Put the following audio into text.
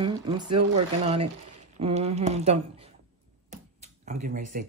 I'm still working on it. Don't. I'm getting ready to say,